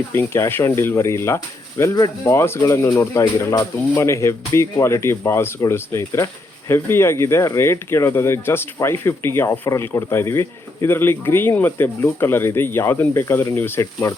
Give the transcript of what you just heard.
Shipping, cash on delivery ಇಲ್ಲ. Velvet ಬಾಲ್ಸ್ಗಳನ್ನು ನೋಡ್ತಾ ಇದ್ದೀರಲ್ಲ, ತುಂಬಾ ಹೆವಿ ಕ್ವಾಲಿಟಿ ಬಾಲ್ಸ್ಗಳು ಸ್ನೇಹಿತರೆ, ಹೆವಿ ಆಗಿದೆ. ರೇಟ್ ಕೇಳೋದಾದರೆ ಜಸ್ಟ್ 550ಗೆ ಆಫರಲ್ಲಿ ಕೊಡ್ತಾ ಇದ್ದೀವಿ. ಇದರಲ್ಲಿ ಗ್ರೀನ್ ಮತ್ತು ಬ್ಲೂ ಕಲರ್ ಇದೆ. ಯಾವುದನ್ನು ಬೇಕಾದರೂ ನೀವು ಸೆಟ್.